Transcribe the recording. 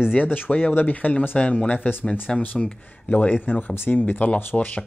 زيادة شوية، وده بيخلي مثلا المنافس من سامسونج اللي هو A52 بيطلع صور شكلها.